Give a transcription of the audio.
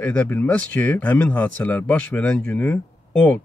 edə bilməz ki, həmin hadisələr baş verən günü o.